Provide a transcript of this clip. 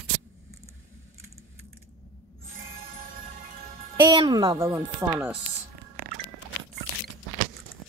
And another one furnace.